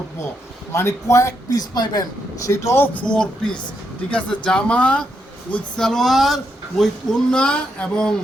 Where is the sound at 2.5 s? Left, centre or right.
Left.